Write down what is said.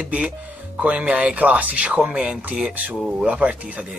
B con i miei classici commenti sulla partita.